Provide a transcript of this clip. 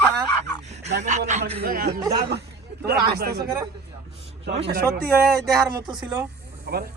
তোমরা আসতেছো কেন? সত্যি দেখার মতো ছিল।